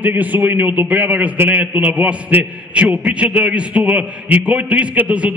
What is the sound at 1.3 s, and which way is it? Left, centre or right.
Speech, right.